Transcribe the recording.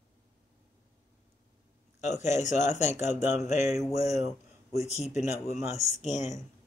Okay, so I think I've done very well with keeping up with my skin.